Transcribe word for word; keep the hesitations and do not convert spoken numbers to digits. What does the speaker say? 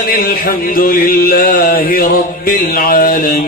الحمد لله رب العالمين.